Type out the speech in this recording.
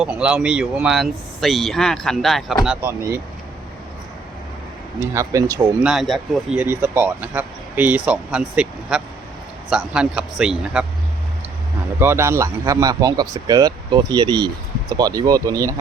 ของเรามีอยู่ประมาณ 4-5 คันได้ครับณตอนนี้ นี่ครับเป็นโฉมหน้ายักษ์ตัว TRD Sport นะครับ ปี 2010 นะครับ 3,000 ขับ 4 นะครับ แล้วก็ด้านหลังครับมาพร้อมกับสเกิร์ตตัว TRD Sport Evo ตัวนี้นะครับ